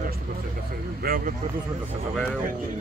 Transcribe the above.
Nešto da se Beograd preduzme, da se dovede u